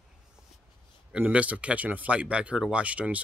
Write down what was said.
In the midst of catching a flight back here to Washington.